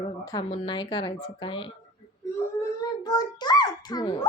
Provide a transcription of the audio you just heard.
थांबून नाही करायचं काय. हो.